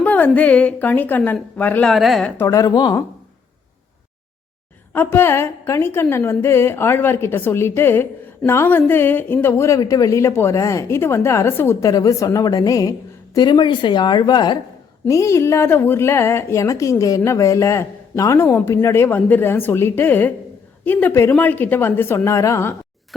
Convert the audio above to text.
நம்ம வந்து கணிகண்ணன் வரலாற தொடருவோம். அப்போ கணிகண்ணன் வந்து ஆழ்வார்கிட்ட சொல்லிட்டு, நான் வந்து இந்த ஊரை விட்டு வெளியில் போகிறேன், இது வந்து அரசு உத்தரவு சொன்ன உடனே திருமழிசை ஆழ்வார், நீ இல்லாத ஊரில் எனக்கு இங்கே என்ன வேலை, நானும் உன் பின்னாடியே வந்துடுறேன்னு சொல்லிட்டு இந்த பெருமாள் கிட்ட வந்து சொன்னாராம்.